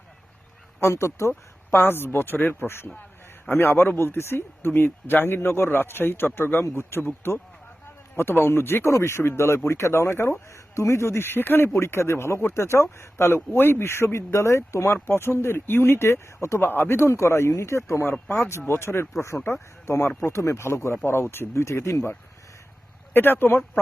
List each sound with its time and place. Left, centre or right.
0.8 s speech: left
1.3 s a woman's voice: left
8.1 s a man's voice: left
8.9 s speech: left
10.5 s speech: left
11.7 s speech: left
18.1 s a man's voice: left
18.7 s speech: left
19.3 s speech: centre
20.1 s speech: left
23.1 s a man's voice: left